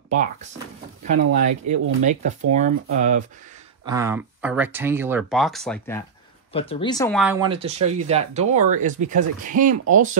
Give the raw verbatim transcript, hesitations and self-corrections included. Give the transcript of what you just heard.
Box. Kind of like it will make the form of um, a rectangular box like that. But the reason why I wanted to show you that door is because it came also